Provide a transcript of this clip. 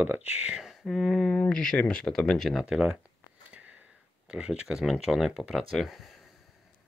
Dodać. Dzisiaj myślę, to będzie na tyle. Troszeczkę zmęczony po pracy.